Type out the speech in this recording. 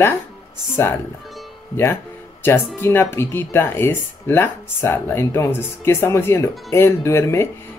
La sala, ¿ya? Chasquina pitita es la sala. Entonces, ¿qué estamos diciendo? Él duerme.